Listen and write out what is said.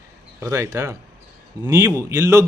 ಅರ್ಥ ಆಯ್ತಾ? ನೀವು ಎಲ್ಲೋ.